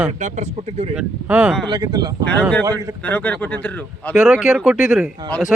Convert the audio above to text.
Doctors ಕೊಟ್ಟಿದ್ದೀವಿ. ಆಗಿದ್ದಿಲ್ಲ. ಪೆರೋಕೇರ್ ಕೊಟ್ಟಿದ್ರಿ. ಪೆರೋಕೇರ್ ಕೊಟ್ಟಿದ್ರಿ.